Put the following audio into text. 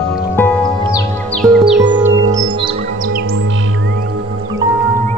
(no speech)